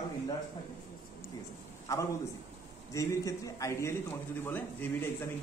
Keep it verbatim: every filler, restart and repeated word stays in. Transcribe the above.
Enlarge থাকে, ঠিক আছে। আবার বলতেছি, জেবির ক্ষেত্রে আইডিয়ালি তোমাকে যদি বলে জেবিটা এক্সামিন।